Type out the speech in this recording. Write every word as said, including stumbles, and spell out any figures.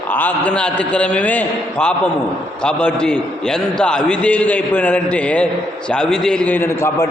ఆజ్ఞ అతిక్రమమే పాపము. కాబట్టి ఎంత అవిధేయులుగా అయిపోయినారంటే, అవిధేయులుగా అయినారు కాబట్టి.